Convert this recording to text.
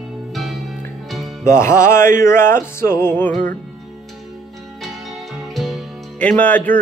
The higher I've soared in my